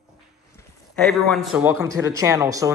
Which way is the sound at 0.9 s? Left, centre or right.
Centre.